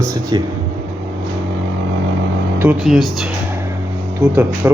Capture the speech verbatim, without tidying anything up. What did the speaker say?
Висоті. Тут есть. Тут.